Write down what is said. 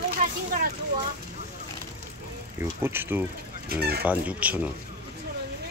이 고추도 16,000원.